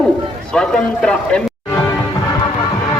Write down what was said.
స్వతంత్ర.